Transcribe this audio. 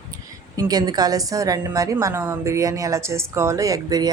ఇంకెందుకు ఆలస్యం, రండి మరి మనం బిర్యానీ ఎలా చేసుకోవాలో, ఎగ్ బిర్యానీ.